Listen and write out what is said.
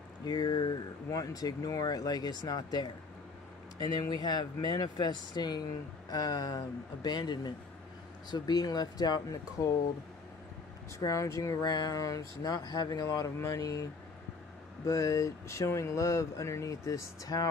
You're wanting to ignore it like it's not there. And then we have manifesting abandonment. So being left out in the cold, scrounging around, not having a lot of money, but showing love underneath this tower.